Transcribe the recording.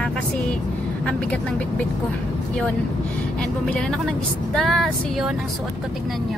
Kasi ang bigat ng bitbit ko. Yun. And bumili rin ako ng isda. So yun, ang suot ko, tignan nyo.